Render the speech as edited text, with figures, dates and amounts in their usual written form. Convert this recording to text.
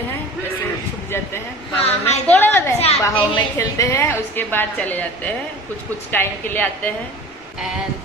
हैं, ऐसे छुप जाते हैं बाहों में, बाहों में खेलते हैं, उसके बाद चले जाते हैं, कुछ कुछ टाइम के लिए आते हैं। एंड।